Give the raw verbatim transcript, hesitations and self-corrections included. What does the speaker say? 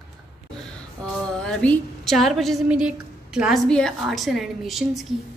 और अभी चार बजे से मेरी एक क्लास भी है arts and animations की।